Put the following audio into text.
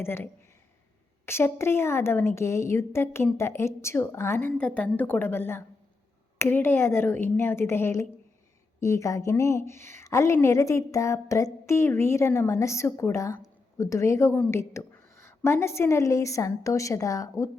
ಇದ್ದಾರೆ. ಕ್ಷತ್ರಿಯ ಆದವನಿಗೆ ಯುದ್ಧಕ್ಕಿಂತ ಹೆಚ್ಚು ಆನಂದ ತಂದುಕೊಡಬಲ್ಲ ಕ್ರೀಡೆಯಾದರೂ ಇನ್ಯಾವುದಿದೆ ಹೇಳಿ? ಹೀಗಾಗಿಯೇ ಅಲ್ಲಿ ನೆರೆದಿದ್ದ ಪ್ರತಿ ವೀರನ ಮನಸ್ಸು ಕೂಡ ಉದ್ವೇಗಗೊಂಡಿತ್ತು. ಮನಸ್ಸಿನಲ್ಲಿ ಸಂತೋಷದ.